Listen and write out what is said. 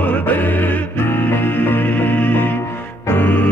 De ti.